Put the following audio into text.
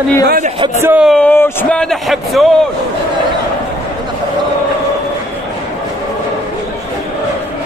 ما نحبسوش، ما نحبسوش.